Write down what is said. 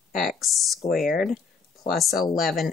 X squared plus 11.